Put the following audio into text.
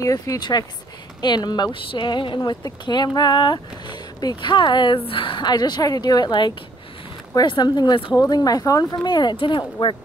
You a few tricks in motion with the camera because I just tried to do it like where something was holding my phone for me and it didn't work.